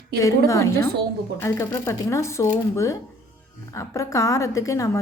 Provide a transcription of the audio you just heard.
இது கூட கொஞ்சம் சோம்பு போட்டு, அதுக்கப்புறம் பார்த்திங்கன்னா சோம்பு, அப்புறம் காரத்துக்கு நம்ம.